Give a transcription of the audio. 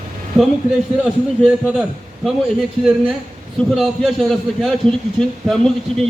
Kamu kreşleri açılıncaya kadar kamu emekçilerine 0-6 yaş arasındaki her çocuk için Temmuz 2020.